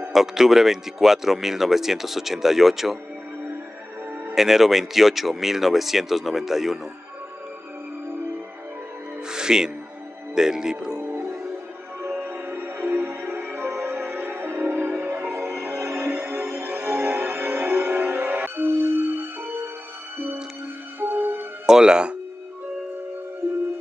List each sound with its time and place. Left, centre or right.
0.1 s speech: centre
4.4 s speech: centre
9.3 s music: centre
10.3 s speech: centre
12.0 s music: right
21.0 s music: right
21.6 s speech: centre